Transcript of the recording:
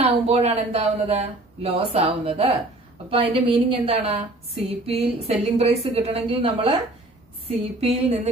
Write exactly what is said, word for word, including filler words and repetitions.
ആവുമ്പോഴാണ് എന്താവുന്നത്? Loss ആവുന്നത്. അപ്പൊ അതിന്റെ മീനിങ് എന്താണ്? സി പിയിൽ സെല്ലിംഗ് പ്രൈസ് കിട്ടണമെങ്കിൽ നമ്മൾ സി പിയിൽ നിന്ന്.